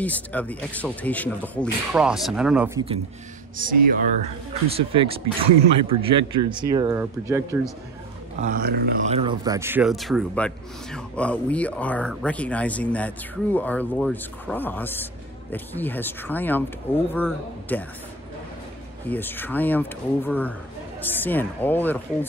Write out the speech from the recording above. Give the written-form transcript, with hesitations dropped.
Feast of the Exaltation of the Holy Cross. And I don't know if you can see our crucifix between my projectors here, our projectors. I don't know if that showed through, but we are recognizing that through our Lord's cross, that he has triumphed over death. He has triumphed over sin, all that holds